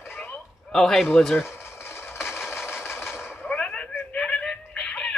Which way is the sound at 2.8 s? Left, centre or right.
Left.